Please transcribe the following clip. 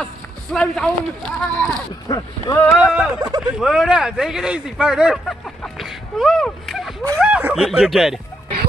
Slow down! Whoa, slow down, take it easy, partner. You're dead.